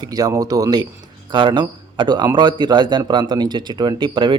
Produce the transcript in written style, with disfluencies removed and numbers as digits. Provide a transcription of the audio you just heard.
Jam అవుతూ ఉంది. కారణం అటు అమరావతి రాజధాని ప్రాంతం నుంచి వచ్చేటువంటి ప్రైవేట్.